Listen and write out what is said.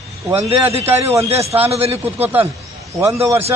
ಒಂದೇ ಅಧಿಕಾರಿ ಒಂದೇ ಸ್ಥಾನದಲ್ಲಿ ಕೂತ್ಕೋತಾನೆ. ಒಂದು ವರ್ಷ.